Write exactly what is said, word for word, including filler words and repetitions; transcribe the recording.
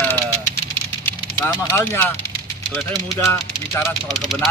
Sama halnya, kelihatannya mudah bicara soal kebenaran.